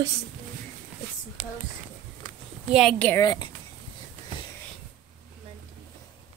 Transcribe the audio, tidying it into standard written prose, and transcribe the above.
It's supposed to. Yeah, Garrett.